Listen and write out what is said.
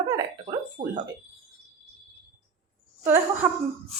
আর একটা করে ফুল হবে। তো দেখো, হাফ।